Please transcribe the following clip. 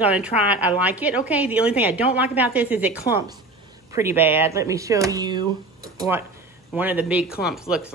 On and try it. I like it. Okay, the only thing I don't like about this is it clumps pretty bad. Let me show you what one of the big clumps looks